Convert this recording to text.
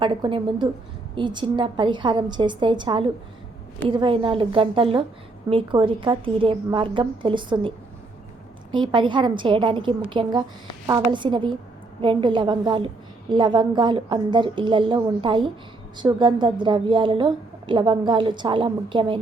పడుకునే ముందు ఈ చిన్న పరిహారం చేస్తే చాలు, 24 గంటల్లో మీ కోరిక తీరే మార్గం తెలుస్తుంది. ఈ పరిహారం చేయడానికి ముఖ్యంగా కావలసినవి 2 లవంగాలు. లవంగాలు అందరి ఇళ్లల్లో ఉంటాయి. సుగంధ ద్రవ్యాలలో లవంగాలు చాలా ముఖ్యమైనవి.